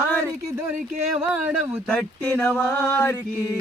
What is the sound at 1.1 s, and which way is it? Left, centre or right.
Speech, right.